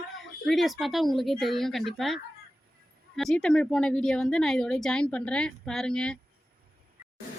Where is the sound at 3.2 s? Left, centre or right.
Centre.